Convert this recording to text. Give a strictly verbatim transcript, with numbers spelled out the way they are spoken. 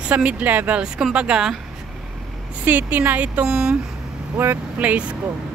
Sa mid-levels. Kumbaga, city na itong workplace ko.